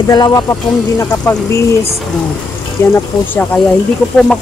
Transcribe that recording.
Dalawa pa pong di nakapagbihis. No. Yan na po siya. Kaya hindi ko po.